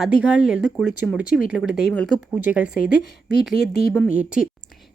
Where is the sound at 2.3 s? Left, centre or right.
Centre.